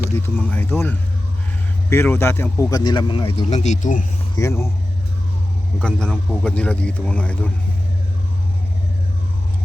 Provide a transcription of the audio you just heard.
Dito mga idol. Pero dati ang pugad nila mga idol nandito. Ayan oh. Ang ganda ng pugad nila dito mga idol.